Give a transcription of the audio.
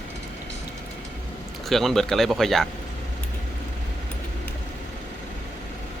เครื่องมันเบิดก็เลยบ่ค่อยอยาก